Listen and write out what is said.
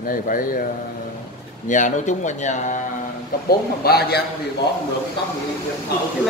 Này phải nhà nói chung là nhà cấp 4 mà 3 gian thì bỏ không được, có gì.